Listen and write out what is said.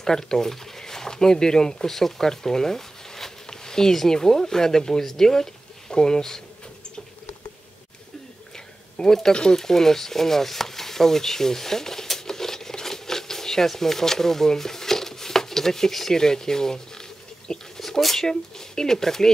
Картон. Мы берем кусок картона, и из него надо будет сделать конус. Вот такой конус у нас получился. Сейчас мы попробуем зафиксировать его скотчем или проклеить.